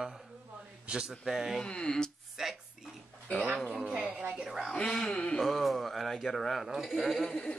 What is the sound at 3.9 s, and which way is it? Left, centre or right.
Speech, centre.